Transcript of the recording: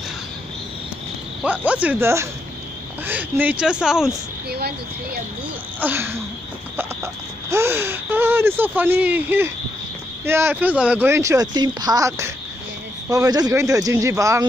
What's with the nature sounds? They want to create a mood. Oh, that's so funny. Yeah, it feels like we're going through a theme park. Yes. Well, we're just going to a jjimjilbang.